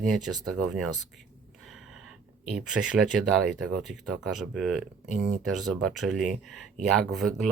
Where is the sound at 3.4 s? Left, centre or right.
Centre.